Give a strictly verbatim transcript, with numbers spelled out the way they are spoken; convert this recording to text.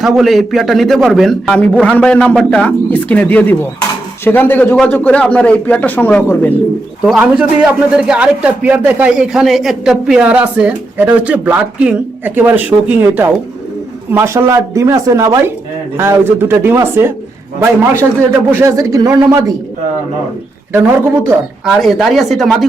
বলে এই পেয়ারটা নিতে পারবেন। আমি বুরহান ভাইয়ের নাম্বারটা স্ক্রিনে দিয়ে দিব, সেখান থেকে যোগাযোগ করে আপনারা এই পেয়ারটা সংগ্রহ করবেন। তো আমি যদি আপনাদেরকে আরেকটা পেয়ার দেখাই, এখানে একটা পেয়ার আছে, এটা হচ্ছে ব্ল্যাক কিং, একেবারে শোকিং। এটাও মার্শাল্লাহ ডিম আছে না ভাই? হ্যাঁ, ওই যে দুটো ডিম আছে ভাই। মার্শাল এটা বসে আছে কি নর না মাদি? এটা নর কবুতর। আর এ দাঁড়িয়ে আছে এটা মাদি।